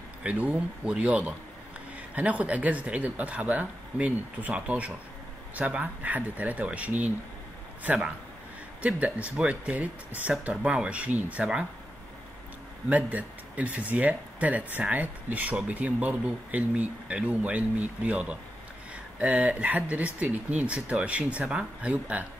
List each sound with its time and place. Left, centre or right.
0.2 s speech: right
12.9 s speech: right